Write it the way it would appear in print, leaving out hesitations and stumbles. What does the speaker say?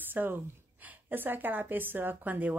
Sou? Eu sou aquela pessoa quando eu